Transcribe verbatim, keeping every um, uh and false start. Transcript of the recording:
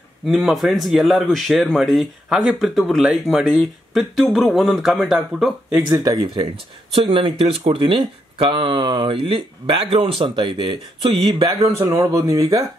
ನಿಮ್ಮ ಫ್ರೆಂಡ್ಸ್ಗೆ ಎಲ್ಲರಿಗೂ ಶೇರ್ ಮಾಡಿ, ಹಾಗೆ ಪ್ರತಿಯೊಬ್ಬರು ಲೈಕ್ ಮಾಡಿ, ಪ್ರತಿಯೊಬ್ಬರು ಒಂದೊಂದು ಕಾಮೆಂಟ್ ಹಾಕ್ಬಿಟ್ಟು ಎಕ್ಸಿಟ್ ಆಗಿ ಫ್ರೆಂಡ್ಸ್. ಸೊ ಈಗ ನನಗೆ ತಿಳಿಸ್ಕೊಡ್ತೀನಿ. ಕಾ ಇಲ್ಲಿ ಬ್ಯಾಕ್ಗ್ರೌಂಡ್ಸ್ ಅಂತ ಇದೆ. ಸೊ ಈ ಬ್ಯಾಕ್ಗ್ರೌಂಡ್ಸ್ ಅಲ್ಲಿ ನೋಡ್ಬೋದು ನೀವೀಗ.